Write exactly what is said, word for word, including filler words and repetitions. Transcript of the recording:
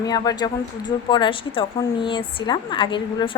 আমি আবার যখন পুজোর পর আসি তখন নিয়ে এসেছিলাম, আগেরগুলো।